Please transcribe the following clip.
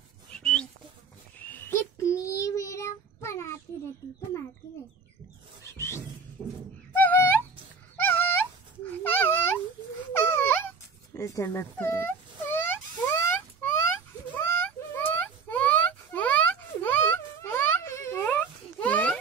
कितनी वीडियो बनाती रहती, बनाती रहती। जन्नत।